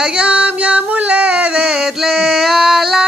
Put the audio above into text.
היום יום הולדת לאה.